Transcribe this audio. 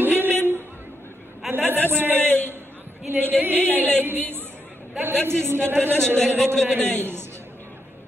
Women, and that's why in a day like this, that is internationally recognized.